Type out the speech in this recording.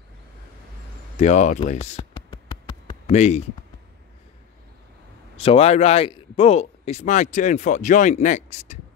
The Audleys. Me. So I write, but it's my turn for joint next.